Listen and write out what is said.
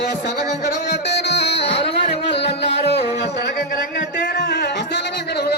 సనకంకణం కట్టేనా? వారి వాళ్ళన్నారు అసలు కంకణం కట్టేరా. అసలు కంకణం.